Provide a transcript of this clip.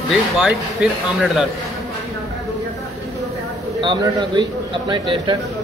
The white, फिर omelette लाल। Omelette का कोई अपना ही टेस्ट है।